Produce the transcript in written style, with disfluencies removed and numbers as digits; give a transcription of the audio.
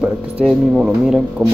Para que ustedes mismos lo miren cómo.